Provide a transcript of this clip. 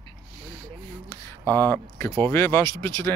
Благодаря много. А какво ви е вашето впечатление?